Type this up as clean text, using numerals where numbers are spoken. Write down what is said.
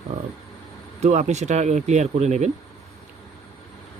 তো আপনি সেটা ক্লিয়ার করে নেবেন।